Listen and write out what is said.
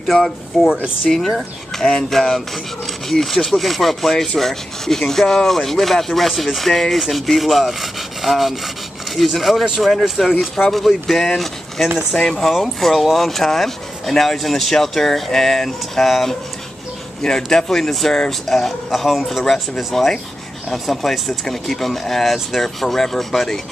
Dog for a senior, and he's just looking for a place where he can go and live out the rest of his days and be loved. He's an owner surrender, so he's probably been in the same home for a long time, and now he's in the shelter, and definitely deserves a home for the rest of his life, someplace that's going to keep him as their forever buddy.